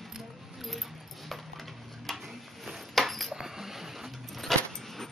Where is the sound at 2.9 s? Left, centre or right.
Centre.